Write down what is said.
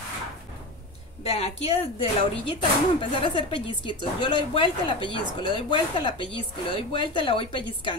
Vean, aquí desde la orillita vamos a empezar a hacer pellizquitos. Yo le doy vuelta, la pellizco, le doy vuelta, la pellizco, le doy vuelta, la voy pellizcando.